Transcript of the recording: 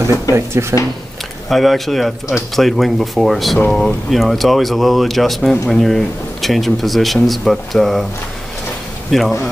A bit like different? I've played wing before, so it's always a little adjustment when you're changing positions, but.